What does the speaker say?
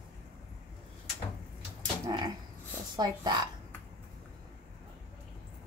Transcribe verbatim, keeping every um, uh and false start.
There, just like that.